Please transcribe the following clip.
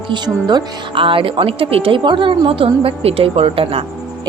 কি সুন্দর, আর অনেকটা পেটাই পরোটার মতন, বাট পেটাই পরোটা না।